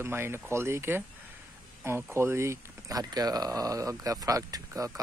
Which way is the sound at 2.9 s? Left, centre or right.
Right.